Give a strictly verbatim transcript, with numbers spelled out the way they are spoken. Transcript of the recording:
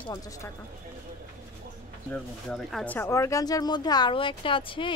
পঞ্চাশ টাকা। আচ্ছা, অর্গানজার মধ্যে আরও একটা আছে।